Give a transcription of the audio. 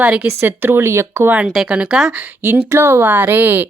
వారికి శత్రువులు ఎక్కువ అంటే కనుక ఇంట్లో వారే.